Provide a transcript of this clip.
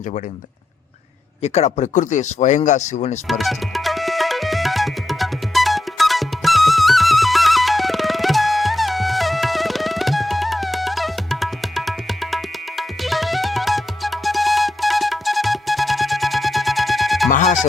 ఇక్కడ ప్రకృతి స్వయంగా శివుని స్మరిస్తుంది.